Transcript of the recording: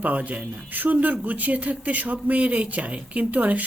পাওয়া যায় না। সুন্দর গুছিয়ে থাকতে সব মেয়েরাই চায়, কিন্তু অনেক।